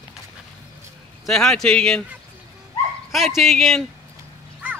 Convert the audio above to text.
Say hi, Tegan. Hi, Tegan.